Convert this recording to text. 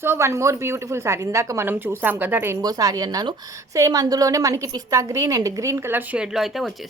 So one more beautiful sari. ఇందాక మనం చూసాం కదా రెయిన్బో శారీ అన్నాను, సేమ్ అందులోనే మనకి పిస్తా green and green colour షేడ్లో అయితే వచ్చేసింది.